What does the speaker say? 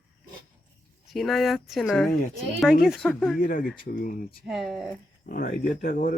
চেনা যাচ্ছে না। চেনাই যাচ্ছে না। নাকি? মনে হচ্ছে বিয়ের আগের ছবি মনে হচ্ছে। হ্যাঁ। আমার আইডিয়াটা একেবারে।